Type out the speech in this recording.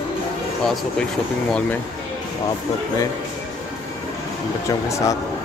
पास हो कोई shopping mall में आप अपने बच्चों के साथ।